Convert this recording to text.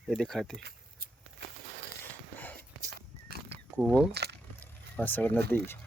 એ દેખાતી કૂવો, પાછળ નદી.